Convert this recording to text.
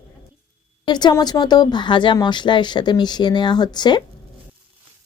1.5 চামচ মতো ভাজা মশলা এর সাথে মিশিয়ে নেওয়া হচ্ছে।